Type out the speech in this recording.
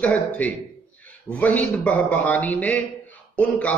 थे। वहीद बहबहानी ने उनका।